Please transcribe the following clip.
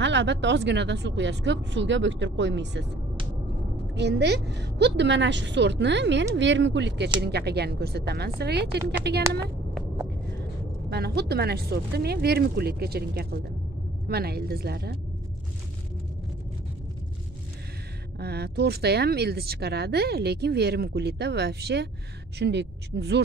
Albatta ozginadan suv quyasiz, ko'p suvga bo'ktirib qo'ymaysiz. Endi xuddi mana shu sortni men vermikulitga черенка qilganini ko'rsataman sizlarga, черенка qilganimni. Mana xuddi mana shu sortni men vermikulitga черенка qildim. Mana ildizlari. Torfda ham ildiz chiqaradi, lekin vermikulitda вообще shunday zo'r.